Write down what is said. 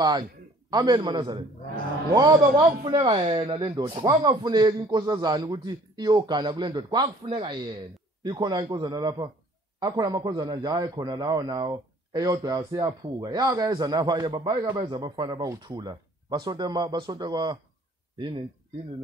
Abanye. Amen maNazaretha. Ngoba kwakufuneka yena le ndoda, kwakungafuneki inkosazana ukuthi iyogana kule ndoda, kwakufuneka yena. Ikhona inkosazana lapha, akhona amakhosazana nje ayekhona lawo nawo, eyodwa yaseyaphuka. Yake eza nabanye babayika beza abafana bawuthula. Basonta kwa yini.